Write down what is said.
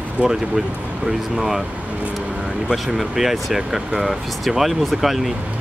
В городе будет проведено небольшое мероприятие, как фестиваль музыкальный.